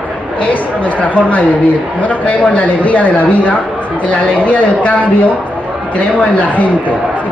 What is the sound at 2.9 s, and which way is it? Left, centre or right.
Speech, left.